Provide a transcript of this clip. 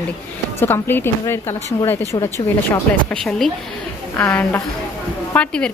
So complete innerwear collection కూడా అయితే చూడొచ్చు వీళ్ళ షాప్లో especially. And party wear.